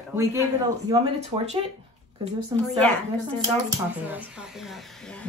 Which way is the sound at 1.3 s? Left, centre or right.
Centre.